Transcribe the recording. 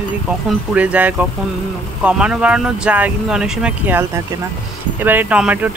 যে কখন পুড়ে যায়, কখন কমানো বাড়ানো যায়, কিন্তু অনেক সময় খেয়াল থাকে না। এবারে টমেটো।